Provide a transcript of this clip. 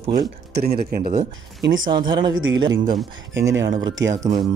തിരഞ്ഞെടുക്കേണ്ടത്. ഇനി സാധാരണഗതിയിൽ ലിംഗം എങ്ങനെയാണ് വൃത്തിയാക്കുന്നതെന്ന്.